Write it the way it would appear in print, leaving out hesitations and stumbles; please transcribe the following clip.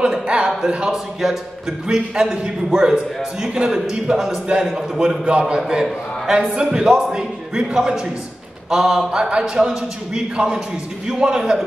An app that helps you get the Greek and the Hebrew words so you can have a deeper understanding of the Word of God right there. And simply, lastly, read commentaries. I challenge you to read commentaries. If you want to have a